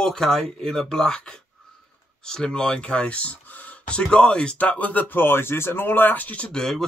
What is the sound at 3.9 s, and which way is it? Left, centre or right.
Speech, centre.